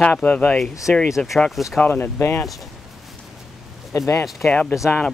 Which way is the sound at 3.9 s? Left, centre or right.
Left.